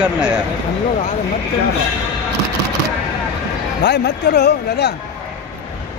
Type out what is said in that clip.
करना यार। हम लोग आ रहे, मत करो भाई, मत करो दादा।